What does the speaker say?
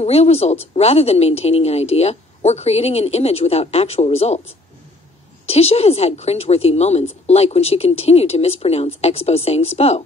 Real results rather than maintaining an idea or creating an image without actual results. Tisha has had cringeworthy moments, like when she continued to mispronounce Expo saying Spo.